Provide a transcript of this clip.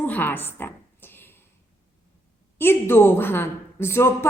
Смугаста і довга. В зоопарку.